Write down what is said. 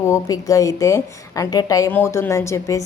ఓపికగా అయితే, అంటే టైం అవుతుందని చెప్పేసి.